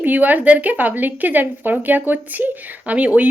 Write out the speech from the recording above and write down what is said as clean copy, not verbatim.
ভিউয়ার্সদেরকে, পাবলিককে যে আমি পরকীয়া করছি, আমি ওই।